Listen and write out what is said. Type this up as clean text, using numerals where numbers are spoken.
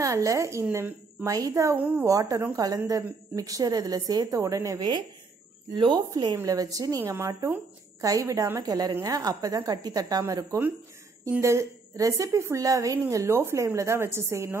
அதனால இந்த மைதாவும் வாட்டரும் கலந்த மிக்சர் இதில் சேர்த்த உடனேவே லோ ஃப்ளேமில் வச்சு நீங்கள் மட்டும் கைவிடாமல் கிளறுங்க. அப்போ தான் கட்டி தட்டாமல் இருக்கும். இந்த ரெசிபி ஃபுல்லாகவே நீங்கள் லோ ஃப்ளேமில் தான் வச்சு செய்யணும்.